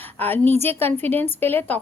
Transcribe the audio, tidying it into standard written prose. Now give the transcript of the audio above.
আর নিজে কনফিডেন্স পেলে।